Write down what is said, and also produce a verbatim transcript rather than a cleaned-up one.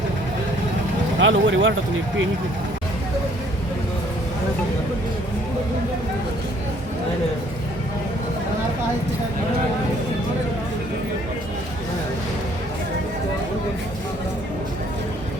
आलो वरी वार्डातून एक पे.